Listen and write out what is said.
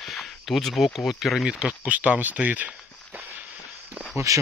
Тут сбоку вот пирамидка к кустам стоит. В общем,